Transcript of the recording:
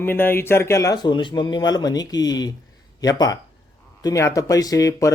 मम्मीनं विचार केला, सोनूश मम्मी मला म्हणे की ह्या पा, तुम्ही आता पैसे परत.